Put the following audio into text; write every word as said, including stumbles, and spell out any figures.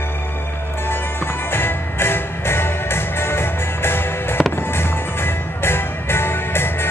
(no speech)